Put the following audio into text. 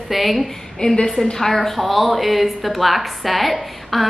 Thing in this entire haul is the black set.